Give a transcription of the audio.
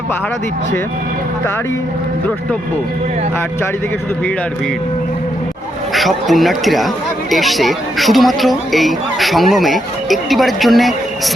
পাহারা দিচ্ছে তারই দ্রষ্টব্য। আর চারিদিকে শুধু ভিড় আর ভিড়। সব পুণ্যার্থীরা এসছে শুধুমাত্র এই সঙ্গমে একটিবারের জন্যে।